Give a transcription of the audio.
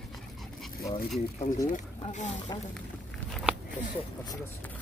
와, 이게 이렇게 하면 되냐? 아, 맞아. 됐어, 다 찍었어.